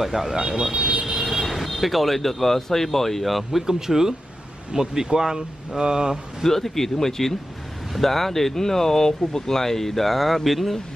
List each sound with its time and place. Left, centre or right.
0.0 s speech: centre
0.4 s speech: right
1.2 s speech: centre
3.6 s speech: centre
6.4 s speech: centre